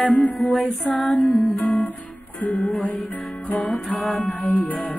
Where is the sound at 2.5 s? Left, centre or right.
Centre.